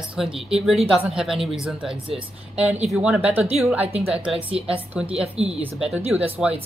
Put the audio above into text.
S20. It really doesn't have any reason to exist. And if you want a better deal, I think the Galaxy S20 FE is a better deal. That's why it's